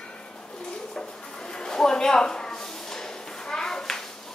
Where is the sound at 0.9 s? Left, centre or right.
Centre.